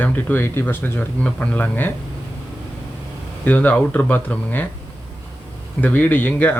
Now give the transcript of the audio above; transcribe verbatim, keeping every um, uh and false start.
Seventy to eighty percentage வரைக்குமே பண்ணலாங்க. இது வந்து அவுட்ரு பாத்ரூமுங்க. இந்த வீடு எங்கே?